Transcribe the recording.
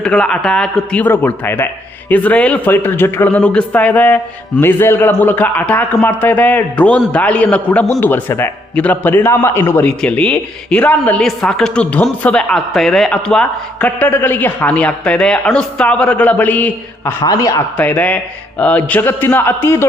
ಜೆಟ್ಗಳ attack ತೀವ್ರಗೊಳ್ತಾ ಇದೆ. Israel fighter ಜೆಟ್ಗಳನ್ನು ನುಗ್ಗಿಸ್ತಾ ಇದೆ, ಮಿಸೈಲ್ಗಳ ಮೂಲಕ ಅಟ್ಯಾಕ್ ಮಾಡ್ತಾ ಇದೆ, ಡ್ರೋನ್ ದಾಳಿಯನ್ನು ಕೂಡ ಮುಂದುವರಿಸಿದೆ. ಇದರ ಪರಿಣಾಮ ಎನ್ನುವ ರೀತಿಯಲ್ಲಿ ಇರಾನ್ನಲ್ಲಿ ಸಾಕಷ್ಟು ಧ್ವಂಸವೇ ಆಗ್ತಾ ಇದೆ ಅಥವಾ ಕಟ್ಟಡಗಳಿಗೆ ಹಾನಿ ಆಗ್ತಾ ಇದೆ, ಅಣುಸ್ಥಾವರಗಳ ಬಳಿ ಹಾನಿ ಆಗ್ತಾ ಇದೆ. ಜಗತ್ತಿನ ಅತಿ ದೊಡ್ಡ